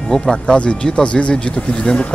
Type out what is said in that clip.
Vou pra casa, edito, às vezes edito aqui de dentro do